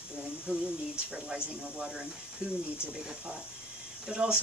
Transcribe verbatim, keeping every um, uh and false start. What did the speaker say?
Bloom, who needs fertilizing or watering, who needs a bigger pot. But also